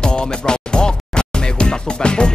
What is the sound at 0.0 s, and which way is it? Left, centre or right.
Music, left.